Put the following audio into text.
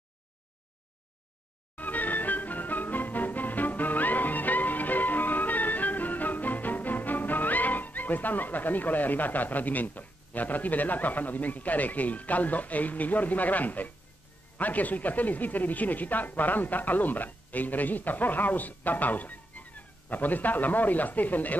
Quest'anno la canicola è arrivata a tradimento. Le attrattive dell'acqua fanno dimenticare che il caldo è il miglior dimagrante. Anche sui castelli svizzeri di Cinecittà, 40 all'ombra e il regista Vorhaus da pausa. La Podestà, la Mori, la Stephen e